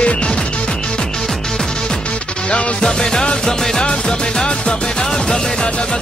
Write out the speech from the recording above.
Don't stop me, don't stop me, don't stop me, don't stop me, don't stop me, don't stop me.